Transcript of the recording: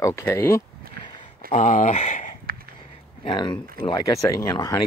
Okay. And like I say, you know, honey.